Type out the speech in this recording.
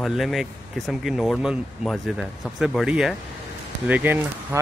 मोहल्ले में एक किस्म की नॉर्मल मस्जिद है, सबसे बड़ी है, लेकिन हर।